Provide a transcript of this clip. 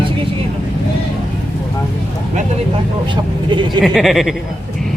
Sige, sige. Madali tayo.